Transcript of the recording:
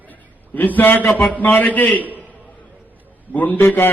విశాఖపట్నానికి గుండెకాయ.